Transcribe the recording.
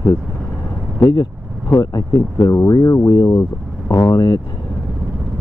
Because they just put, I think, the rear wheels on it.